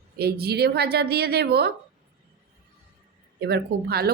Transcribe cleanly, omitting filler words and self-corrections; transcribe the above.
এই জিরে ভাজা দিয়ে দেব। এবার খুব ভালো।